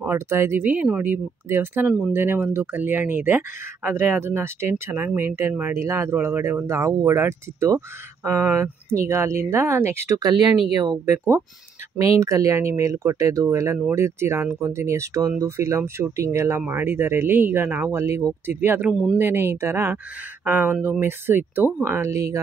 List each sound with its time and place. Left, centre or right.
0.0 s speech: right
10.1 s speech: right
12.0 s speech: right
18.6 s speech: right